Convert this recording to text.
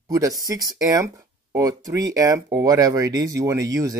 Put a 6 amp or 3 amp or whatever it is you want to use.